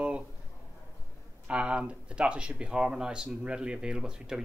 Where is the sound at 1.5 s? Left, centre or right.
Centre.